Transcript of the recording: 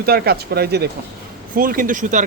সুতার কাজ করা, এই যে দেখুন ফুল কিন্তু সুতার।